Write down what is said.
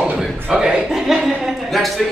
With it. Okay. Next thing.